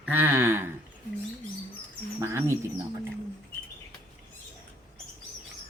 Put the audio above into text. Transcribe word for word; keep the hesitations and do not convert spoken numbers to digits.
ആ, മാമി ഇത്തിരി നോക്കട്ടെ.